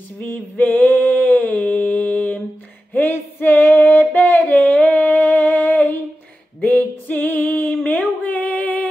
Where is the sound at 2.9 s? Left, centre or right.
Left.